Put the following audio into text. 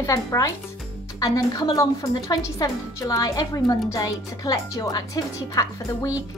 Eventbrite, and then come along from the 27th of July every Monday to collect your activity pack for the week.